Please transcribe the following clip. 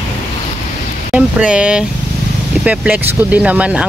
Siyempre, ipe-flex ko din naman ang